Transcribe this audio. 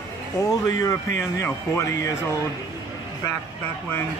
All the Europeans, 40 years old, back when.